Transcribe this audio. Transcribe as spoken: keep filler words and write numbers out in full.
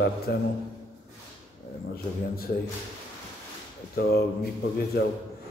Lat temu, może więcej, to mi powiedział,